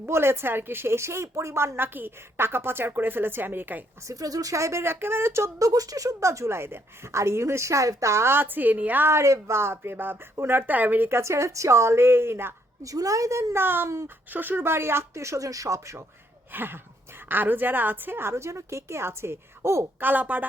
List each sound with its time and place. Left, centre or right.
0.1 s a woman's voice: right
4.0 s speech: right
9.0 s a woman's voice: right
11.2 s a woman's voice: right
12.8 s a woman's voice: right
13.5 s a woman's voice: right
14.3 s a woman's voice: right
16.5 s a woman's voice: right
20.0 s speech: right